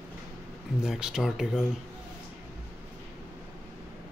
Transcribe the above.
Next article.